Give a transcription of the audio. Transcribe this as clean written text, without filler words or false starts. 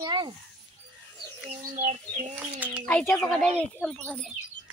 ऐसे पकड़े, जैसे हम पकड़े।